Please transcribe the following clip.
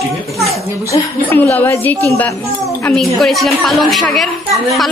মূলা ভাজি, কিংবা আমি করেছিলাম পালং শাকের।